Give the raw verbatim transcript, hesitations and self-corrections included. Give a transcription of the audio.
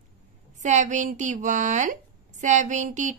seventy one, seventy.